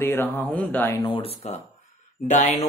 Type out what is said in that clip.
दे रहा हूं डायनोड्स का।